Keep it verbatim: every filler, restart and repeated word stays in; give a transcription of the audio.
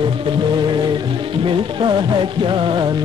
ले, मिलता है क्या।